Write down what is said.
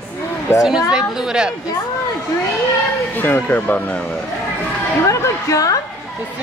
As soon as they blew it up. She don't care about none of that. You want to go jump?